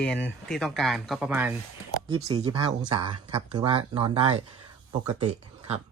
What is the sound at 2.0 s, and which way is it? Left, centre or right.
Speech, centre.